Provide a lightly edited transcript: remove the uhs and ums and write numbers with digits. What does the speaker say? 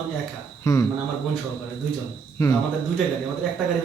একা, মানে আমার বোন সহকারে দুইজন। আমাদের দুইটা গাড়ি, আমাদের একটা গাড়ি।